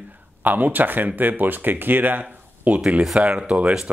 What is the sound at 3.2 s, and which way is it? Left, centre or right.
Speech, right.